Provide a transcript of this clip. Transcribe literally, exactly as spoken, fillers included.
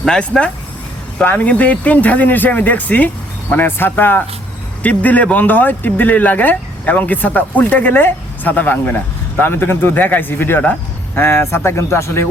Nice না? তো আমি কিন্তু এই তিনটা জিনিসই আমি দেখছি, মানে ছাতা টিপ দিলে বন্ধ হয়, টিপ দিলেই লাগে, এবং কি ছাতা উল্টে গেলে ছাতা ভাঙবে না। তো আমি তো কিন্তু দেখাইছি ভিডিওটা, হ্যাঁ, ছাতা কিন্তু আসলে।